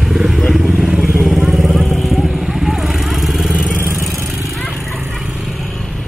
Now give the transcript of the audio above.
Berputu-putu.